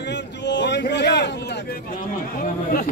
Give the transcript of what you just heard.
Rahmat.